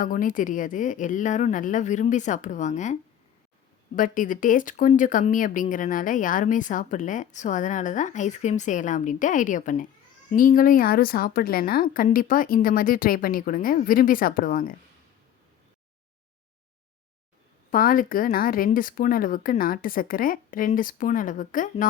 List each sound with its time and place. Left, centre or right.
0.0 s speech: left
17.7 s speech: left